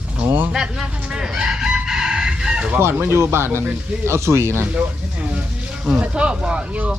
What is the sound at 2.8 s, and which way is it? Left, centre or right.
Speech, right.